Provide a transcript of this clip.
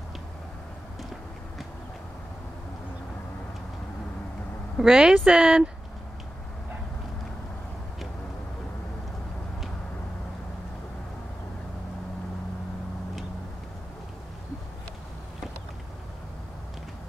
Raisin.